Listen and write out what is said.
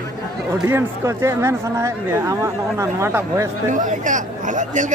ᱚᱰᱤᱭᱮᱱᱥ ᱠᱚ ᱪᱮᱫ ᱢᱮᱱ ᱥᱟᱱᱟᱭᱮᱫ ᱢᱮᱭᱟ ᱟᱢᱟᱜ ᱱᱚᱜᱼᱚ ᱱᱟ ᱱᱚᱣᱟᱴᱟᱜ ᱵᱷᱚᱭᱮᱥ ᱛᱮ? ᱱᱚᱣᱟ ᱤᱧᱟᱹᱜ ᱦᱟᱞᱚᱛ ᱧᱮᱞ।